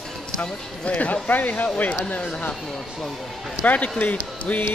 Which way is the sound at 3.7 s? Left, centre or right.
Left.